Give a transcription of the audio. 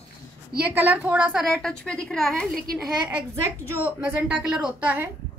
ये कलर थोड़ा सा रेड टच पे दिख रहा है, लेकिन है एग्जैक्ट जो मैजेंटा कलर होता है।